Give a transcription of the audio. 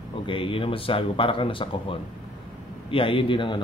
Okay, yun ang masasabi ko. Para kang nasa kahon. Yeah, yun din ang ano.